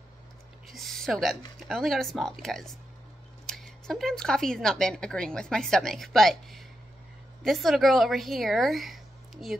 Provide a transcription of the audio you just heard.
Just so good. I only got a small because sometimes coffee has not been agreeing with my stomach, but this little girl over here, you